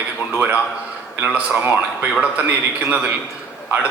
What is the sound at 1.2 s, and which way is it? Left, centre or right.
Speech, centre.